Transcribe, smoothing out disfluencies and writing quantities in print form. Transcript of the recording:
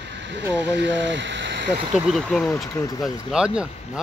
Kako to bude uklonjeno, će krenuti dalje izgradnja.